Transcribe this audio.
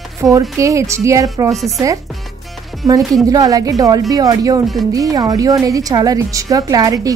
4K HDR processor. మనకి ఇందులో అలాగే డాల్బీ ఆడియో ఉంటుంది. ఈ ఆడియో అనేది చాలా రిచ్గా, క్లారిటీగా.